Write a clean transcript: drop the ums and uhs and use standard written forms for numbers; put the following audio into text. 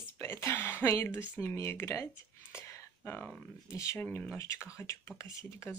Поэтому иду с ними играть. Еще немножечко хочу покосить газон.